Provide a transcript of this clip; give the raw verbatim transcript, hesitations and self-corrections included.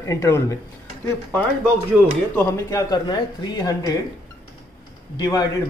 Interval में। तो ये पांच बॉक्स जो हो गए, तो हमें क्या करना है, three hundred divided.